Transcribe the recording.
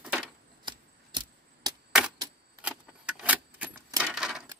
(no speech)